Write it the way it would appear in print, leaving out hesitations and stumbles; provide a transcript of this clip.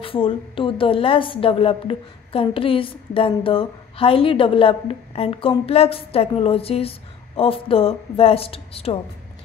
To the less developed countries than the highly developed and complex technologies of the West. Stop.